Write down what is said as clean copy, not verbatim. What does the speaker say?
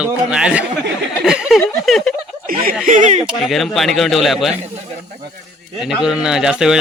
नाही. हे गरम पाणी करून ठेवलंय आपण, जेणेकरून जास्त वेळ.